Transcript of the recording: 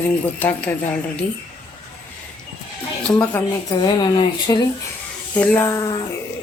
ನಿಮ್ಗೆ ಗೊತ್ತಾಗ್ತಾಯಿದೆ ಆಲ್ರೆಡಿ, ತುಂಬ ಕಮ್ಮಿ ಆಗ್ತದೆ. ನಾನು ಆ್ಯಕ್ಚುಲಿ ಎಲ್ಲ.